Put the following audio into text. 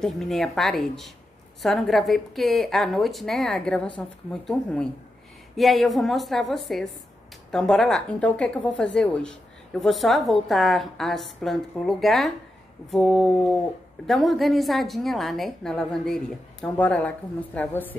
Terminei a parede. Só não gravei porque à noite, né, a gravação fica muito ruim. E aí eu vou mostrar a vocês. Então, bora lá. Então, o que é que eu vou fazer hoje? Eu vou só voltar as plantas pro lugar, vou dar uma organizadinha lá, né, na lavanderia. Então, bora lá que eu vou mostrar a vocês.